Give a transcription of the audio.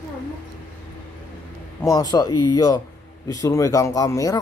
Masa iya disuruh megang kamera.